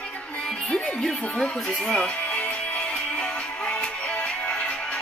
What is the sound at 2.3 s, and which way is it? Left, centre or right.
Music, left.